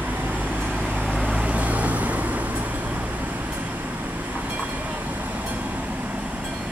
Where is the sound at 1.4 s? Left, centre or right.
Right.